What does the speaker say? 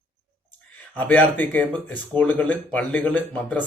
അഭയാർത്ഥി ക്യാമ്പ്, സ്കൂളുകൾ, പള്ളികൾ, മദ്രസ.